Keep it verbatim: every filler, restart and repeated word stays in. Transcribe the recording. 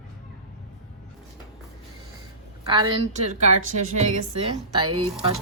কারেন্টের কার্ড শেষ হয়ে গেছে, তাই এই পাশ।